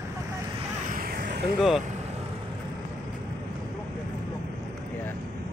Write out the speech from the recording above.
Tunggu. Ya.